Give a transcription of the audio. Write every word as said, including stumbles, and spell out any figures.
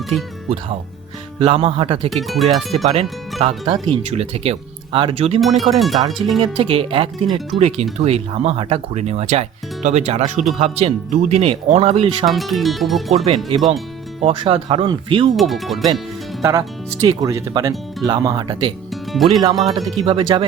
উধাও। লামাহাটা থেকে ঘুরে আসতে পারেন তাকদা তিনচুলে থেকেও। আর যদি মনে করেন দার্জিলিংয়ের থেকে একদিনের ট্যুরে কিন্তু এই লামাহাটা ঘুরে নেওয়া যায়। তবে যারা শুধু ভাবছেন দুদিনে অনাবিল শান্তি উপভোগ করবেন এবং অসাধারণ ভিউ উপভোগ করবেন, তারা স্টে করে যেতে পারেন লামাহাটাতে। বলি লামাহাটাতে কিভাবে যাবেন।